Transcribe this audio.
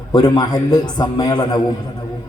ഒരു മഹല്ല് സമ്മേളനവും.